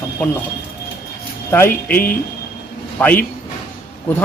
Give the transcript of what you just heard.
সম্পন্ন হবে। তাই এই পাইপ কোথাও।